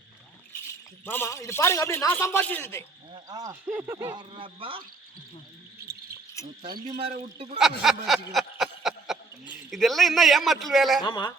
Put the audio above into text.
மாமா, இது பாருங்க, அப்படி நான் சம்பாதிச்சது இது. தம்பி மார விட்டு கூட சம்பாதிச்சுக்கிறேன். இதெல்லாம் என்ன ஏமாற்றல் வேலை? மாமா.